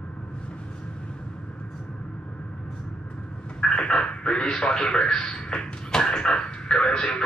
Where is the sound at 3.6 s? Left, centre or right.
Centre.